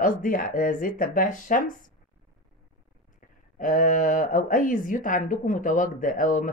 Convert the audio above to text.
قصدي زيت تباع الشمس، أو اي زيوت عندكم متواجدة، أو.